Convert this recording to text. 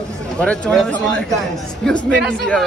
भरत चौहान उसने नहीं दिया।